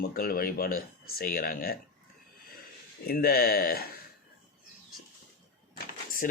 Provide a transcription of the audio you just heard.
மக்கள் வழிபாடு செய்கிறாங்க. இந்த.